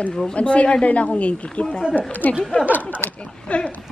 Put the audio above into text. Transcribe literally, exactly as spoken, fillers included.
Room. An C R din akong ngingkikita.